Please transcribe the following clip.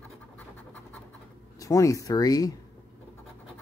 23.